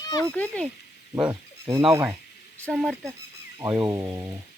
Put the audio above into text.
ओळखू येते. बर, त्याचं नाव काय? समर्थ. अयो.